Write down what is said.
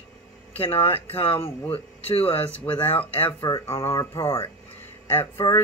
cannot come to us without effort on our part. At first,